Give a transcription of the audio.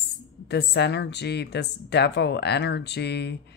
This energy, this devil energy.